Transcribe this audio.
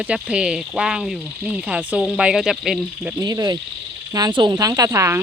จะเพกว้างอยู่นี่ค่ะทรงใบก็จะเป็นแบบนี้เลย งานส่งทั้งกระถาง